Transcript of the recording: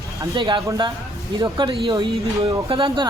అంతేకాకుండా ఇది ఒక్కదాంతో.